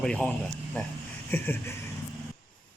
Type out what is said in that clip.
ไปในห้องก่อนนะ